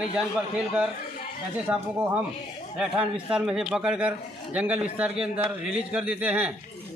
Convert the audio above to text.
जान पर खेल कर ऐसे सांपों को हम रहठाण विस्तार में से पकड़कर जंगल विस्तार के अंदर रिलीज कर देते हैं।